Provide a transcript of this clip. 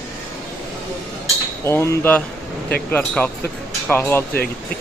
10'da tekrar kalktık. Kahvaltıya gittik.